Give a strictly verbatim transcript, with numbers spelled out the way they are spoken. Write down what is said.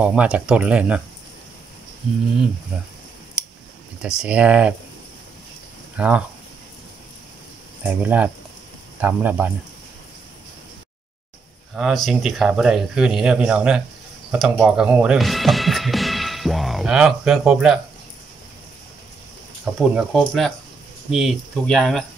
ออกมาจากต้นเลยนะ อืมเป็นตาแซ่บ เอา แต่เวลา ตำแล้วบัดนี้ เอาสิ่งที่ขาดบ่ได้ก็คือนี่เด้อพี่น้องเด้อบ่ต้องบอกกับฮู้เด้อพี่น้อง เอาเครื่องครบแล้ว ข้าวปุ้นก็ครบแล้ว มีทุกอย่างแล้ว